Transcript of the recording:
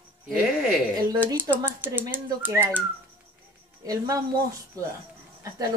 El lorito más tremendo que hay. El más monstruo. Hasta